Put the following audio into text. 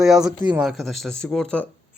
Yazık değil mi arkadaşlar? Sigorta.